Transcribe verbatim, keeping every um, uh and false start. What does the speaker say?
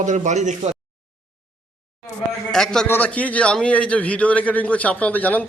আমাদের বাড়ি দেখতে পাচ্ছি। একটা কথা কি যে আমি এই যে ভিডিও রেকর্ডিং করছি, আপনাদের জানেন।